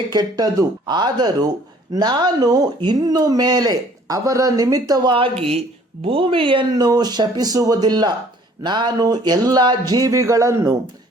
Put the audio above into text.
ಕೆಟ್ಟದು. ಆದರೂ ನಾನು ಇನ್ನು ಮೇಲೆ ಅವರ ನಿಮಿತ್ತವಾಗಿ ಭೂಮಿಯನ್ನು ಶಪಿಸುವುದಿಲ್ಲ. ನಾನು ಎಲ್ಲ ಜೀವಿಗಳನ್ನು.